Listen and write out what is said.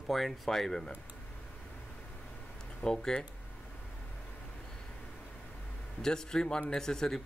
0.5 mm. Okay, just trim unnecessary